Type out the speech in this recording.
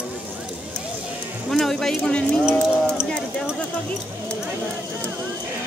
Bueno, voy para allí con el niño. Yari, te dejo todo esto aquí.